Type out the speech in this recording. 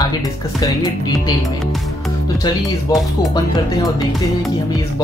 आगे डिस्कस करेंगे डिटेल में। तो चलिए इस बॉक्स को ओपन करते हैं और देखते हैं कि हमें इस